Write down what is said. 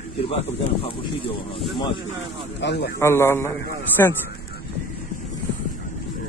دير بالكم زين، خافوا شيء جوا هذا ما أشوف. الله الله الله، أحسنت.